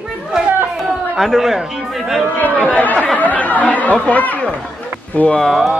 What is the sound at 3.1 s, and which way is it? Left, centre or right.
Chatter, left.